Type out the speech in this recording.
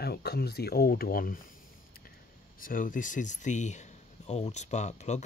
Out comes the old one. So this is the old spark plug.